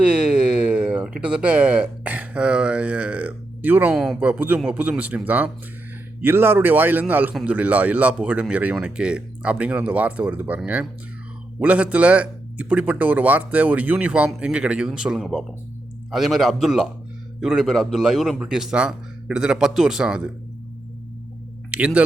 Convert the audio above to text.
கிட்டத்தட்ட இவரும் இப்போ புது முஸ்லீம் தான். எல்லாருடைய வாயிலேருந்து அல்ஹம்துலில்லாஹ், எல்லா புகழும் இறைவனுக்கே அப்படிங்கிற அந்த வார்த்தை வருது பாருங்கள். உலகத்தில் இப்படிப்பட்ட ஒரு வார்த்தை, ஒரு யூனிஃபார்ம் எங்கே கிடைக்குதுன்னு சொல்லுங்கள் பார்ப்போம். அதே மாதிரி அப்துல்லா, இவருடைய பேர் அப்துல்லா, இவரும் பிரிட்டிஷ் தான். கிட்டத்தட்ட 10 வருஷம் ஆகுது. எந்த